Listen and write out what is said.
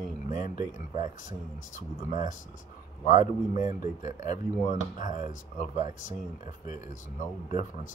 Mandating vaccines to the masses. Why do we mandate that everyone has a vaccine if there is no difference?